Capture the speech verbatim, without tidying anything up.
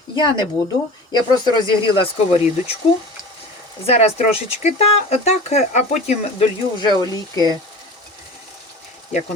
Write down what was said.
Я не буду. Я просто розігріла сковорідочку. Зараз трошечки та, так, а потім долью вже олійки, як у